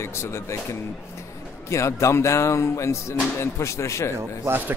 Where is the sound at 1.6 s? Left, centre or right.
Left.